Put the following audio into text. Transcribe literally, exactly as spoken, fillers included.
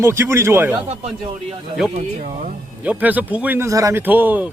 뭐 기분이 좋아요. 여섯 번째 홀이요. 옆, 옆에서 보고 있는 사람이 더.